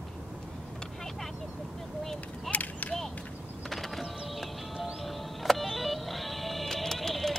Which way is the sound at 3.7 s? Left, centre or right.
Centre.